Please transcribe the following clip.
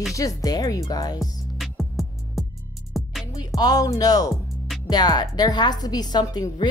He's just there, you guys. And we all know that there has to be something